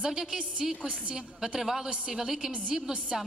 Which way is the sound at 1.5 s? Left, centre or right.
Centre.